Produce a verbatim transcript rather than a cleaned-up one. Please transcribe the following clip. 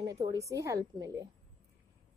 में थोड़ी सी हेल्प मिले।